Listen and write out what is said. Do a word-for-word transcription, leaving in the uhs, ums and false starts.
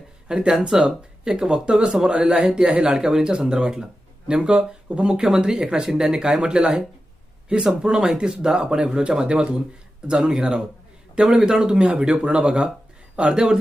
आणि त्यांचं एक वक्तव्य समोर आलेलं आहे, ते आहे लाडक्या बहिणीच्या संदर्भातलं. नेमकं उपमुख्यमंत्री एकनाथ शिंदे यांनी काय म्हटलेलं आहे, ही संपूर्ण माहिती सुद्धा आपण या व्हिडिओच्या माध्यमातून जाणून घेणार आहोत. त्यामुळे मित्रांनो, तुम्ही हा व्हिडिओ पूर्ण बघा. अर्ध्यावरती.